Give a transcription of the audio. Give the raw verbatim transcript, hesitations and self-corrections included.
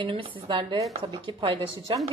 Menümü sizlerle tabii ki paylaşacağım.